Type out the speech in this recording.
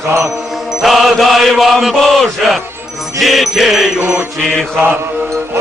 Та дай вам, Боже, з дітей утіха.